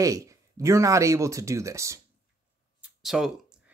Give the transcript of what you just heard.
Hey, you're not able to do this. So